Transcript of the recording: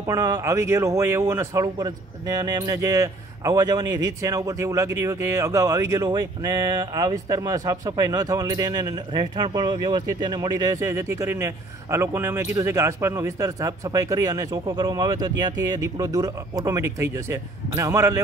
પણ આવી ગયેલો હોય એવું અને સ્થળ ઉપર અને એમને જે આવવા જવાની રીત છે એના ઉપરથી એવું લાગી રહ્યું કે અગાઉ આવી ગયેલો હોય અને આ વિસ્તારમાં સાફ સફાઈ ન થવાને લીધે એને રહેઠાણ પણ વ્યવસ્થિત એને મળી રહે છે. જેથી કરીને આ લોકોને અમે કીધું છે કે આસપાસનો વિસ્તાર સાફ સફાઈ કરી અને ચોખ્ખો કરવામાં આવે તો ત્યાંથી એ દીપડો દૂર ઓટોમેટિક થઈ જશે. અને અમારા